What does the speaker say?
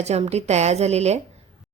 आमटी तयार झालेली आहे.